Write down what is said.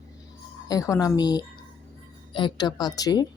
এখন আমি একটা পাত্রে